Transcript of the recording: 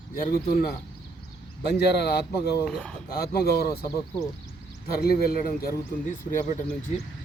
జరుగుతున్న బంజారా ఆత్మగౌరవ సభకు తరలి వెళ్ళడం జరుగుతుంది సూర్యాపేట నుంచి.